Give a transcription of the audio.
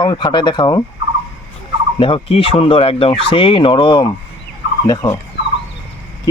আমি ফাটাই দেখাও, দেখো কি সুন্দর, একদম সেই নরম। দেখো।